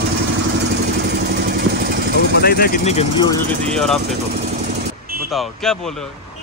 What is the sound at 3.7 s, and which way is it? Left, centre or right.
Speech, centre.